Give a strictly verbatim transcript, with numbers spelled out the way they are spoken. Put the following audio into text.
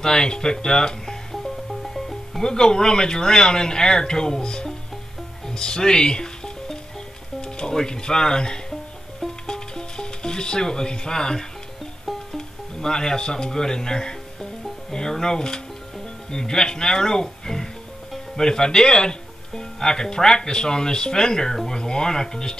Things picked up. We'll go rummage around in the air tools and see what we can find. We'll just see what we can find. We might have something good in there. You never know. You just never know. But if I did, I could practice on this fender with one. I could just